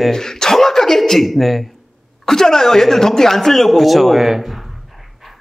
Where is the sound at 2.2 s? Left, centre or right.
Centre.